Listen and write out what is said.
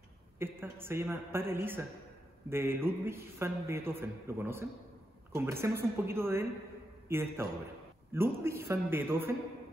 Esta se llama Para Elisa, de Ludwig van Beethoven. ¿Lo conocen? Conversemos un poquito de él y de esta obra. Ludwig van Beethoven.